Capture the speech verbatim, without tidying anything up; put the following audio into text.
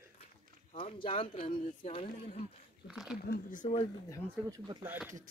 हम जानत रहन सियान, लेकिन हम सोचे कि हम जैसे वो ढंग से कुछ बतला।